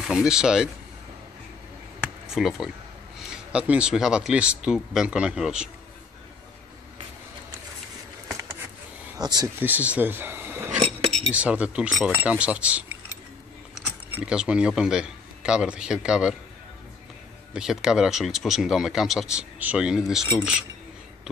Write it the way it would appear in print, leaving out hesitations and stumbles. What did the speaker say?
From this side, full of oil. That means we have at least two bent connecting rods. That's it. These are the tools for the camshafts, because when you open the cover, the head cover actually is pushing down the camshafts, so you need these tools.